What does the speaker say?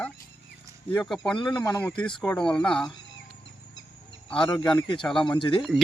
ఈ యొక్క పండ్లను మనము తీసుకోవడం వలన ఆరోగ్యానికి చాలా మంచిది.